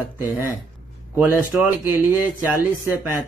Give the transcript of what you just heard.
सकते हैं। कोलेस्ट्रॉल के लिए 40 से 45।